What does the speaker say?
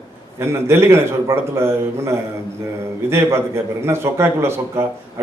என்ன டெல்லி கணேஷ் ஒரு படத்தில் இவனை விஜயை பார்த்து கேட்பார், என்ன சொக்காக்குள்ள சொக்கா.